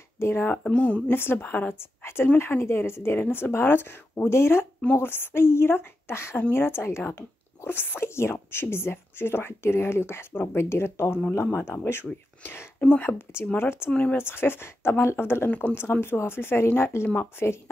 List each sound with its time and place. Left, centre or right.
0.2 s speech: left
0.7 s speech: left
1.1 s speech: left